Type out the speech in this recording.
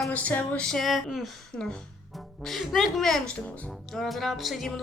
Jeszcze właśnie, no. No jak miałem już ten głos. Dobra, teraz przejdziemy do